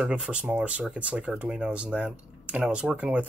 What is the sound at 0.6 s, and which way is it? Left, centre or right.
Speech, right.